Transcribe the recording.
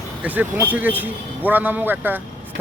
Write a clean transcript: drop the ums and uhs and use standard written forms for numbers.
এসে পৌঁছে গেছি বোরা নামক একটা।